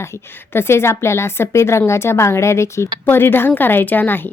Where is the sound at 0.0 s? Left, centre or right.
Left.